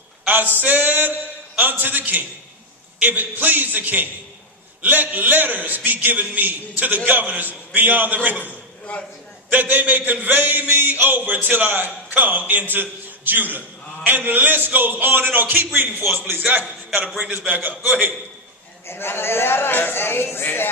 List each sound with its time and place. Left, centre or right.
0.6 s a man's voice: right
8.9 s a man's voice: left
9.5 s a man's voice: right
18.9 s a man's voice: left